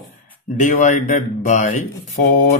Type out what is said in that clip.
divided by 4.